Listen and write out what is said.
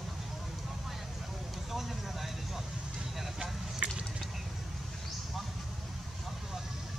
썩은 냄새가 나야 되죠? 이 나라 땅.